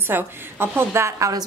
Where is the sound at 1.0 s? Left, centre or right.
Right.